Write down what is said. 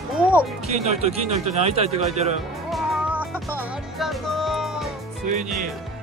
お、金の人銀の人に会いたいって書いてる。わあ、ありがとう。ついに。